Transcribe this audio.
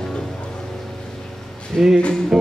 Ik.